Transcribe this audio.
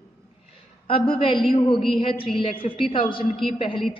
अब वैल्यू होगी है 3,50,000 की, पहली।